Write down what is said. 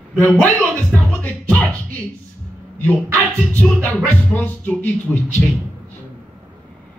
But when you understand what the church is, your attitude and response to it will change.